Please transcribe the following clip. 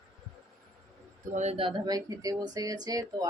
তোমাদের দাদাভাই খেতে বসে গেছে। তো।